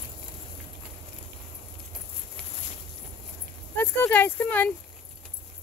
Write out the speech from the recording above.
Let's go, guys. Come on.